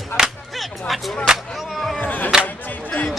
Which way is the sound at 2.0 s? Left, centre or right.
Left.